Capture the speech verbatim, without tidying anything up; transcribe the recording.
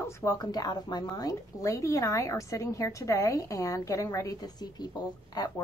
Welcome to Out of My Mind. Lady and I are sitting here today and getting ready to see people at work.